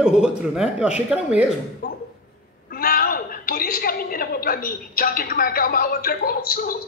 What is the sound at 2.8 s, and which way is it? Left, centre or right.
A woman's voice, left.